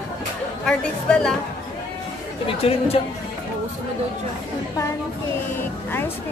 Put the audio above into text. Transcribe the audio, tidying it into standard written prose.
Artista lang. Picture mo siya. Pancake, ice cream.